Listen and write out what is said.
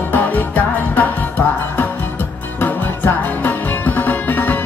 บริการรับฝาก หัวใจ